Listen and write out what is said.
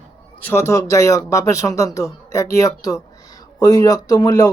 সৎ হোক যাই হোক, বাপের সন্তান তো একই রক্ত, ওই রক্ত মূল্য।